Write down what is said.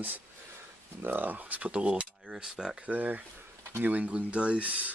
Let's put the little virus back there. New England Dice.